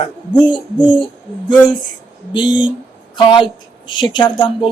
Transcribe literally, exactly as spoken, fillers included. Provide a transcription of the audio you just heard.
Bu, bu göz, beyin, kalp, şekerden dolayı.